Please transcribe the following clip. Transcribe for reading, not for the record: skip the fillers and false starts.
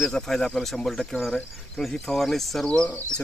त्याचा फायदा आपल्याला 100% होणार आहे. त्यामुळे ही फवारणी सर्व.